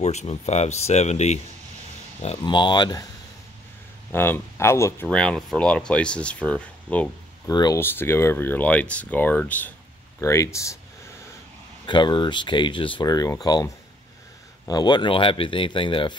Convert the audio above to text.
Sportsman 570 mod. I looked around for a lot of places for little grills to go over your lights, guards, grates, covers, cages, whatever you want to call them. I wasn't real happy with anything that I